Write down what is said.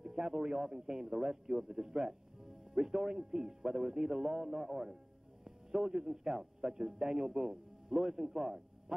The cavalry often came to the rescue of the distressed, restoring peace where there was neither law nor order. Soldiers and scouts such as Daniel Boone, Lewis and Clark,